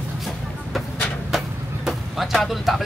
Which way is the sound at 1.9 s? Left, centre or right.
Centre.